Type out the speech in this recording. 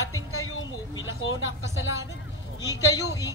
Atin kayu mu, milako na kasalanan. Ikayu,